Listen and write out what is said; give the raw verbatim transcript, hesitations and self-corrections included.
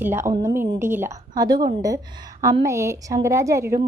ഒന്നും മിണ്ടിയില്ല. അതുകൊണ്ട് അമ്മയെ ശങ്കരാചാര്യരും.